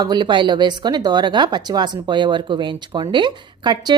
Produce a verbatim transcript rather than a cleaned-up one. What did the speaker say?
ఉల్లిపాయలో వేసుకొని దోరగా పచ్చివాసన పోయే వరకు వేయించుకోండి. కట్.